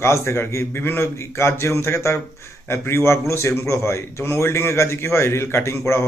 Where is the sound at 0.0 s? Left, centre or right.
Left.